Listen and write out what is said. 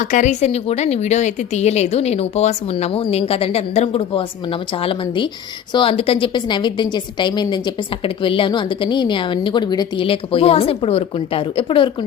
ఆ కర్రీస్ అన్ని కూడా నేను వీడియో అయితే తీయలేదు. నేను ఉపవాసం ఉన్నాము, నేను కాదండి అందరం కూడా ఉపవాసం ఉన్నాము చాలామంది. సో అందుకని చెప్పేసి నైవేద్యం చేసే టైం అయిందని చెప్పేసి అక్కడికి వెళ్ళాను. అందుకని నేను అవన్నీ కూడా వీడియో తీయలేకపోయాను. ఉపవాసం ఎప్పుడు వరకు ఉంటారు, ఎప్పటి వరకు?